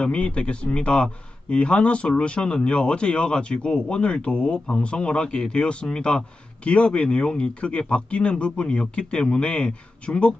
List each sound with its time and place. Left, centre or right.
0.0 s a man's voice: left